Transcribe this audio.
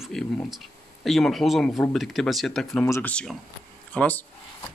إيه بالمنظر. اي ملحوظة المفروض بتكتبها سيادتك في نموذج الصيانة. خلاص.